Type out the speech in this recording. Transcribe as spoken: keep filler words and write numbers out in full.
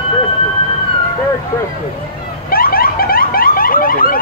Christmas. Merry Christmas.